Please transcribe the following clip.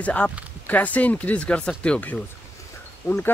आप कैसे इंक्रीज कर सकते हो व्यूज़। उनका।